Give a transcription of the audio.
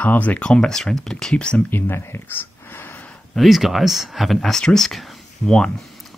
Halves their combat strength, but it keeps them in that hex. Now these guys have an asterisk 1.